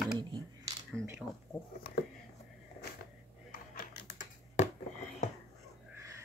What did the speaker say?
일일이 하는 필요가 없고.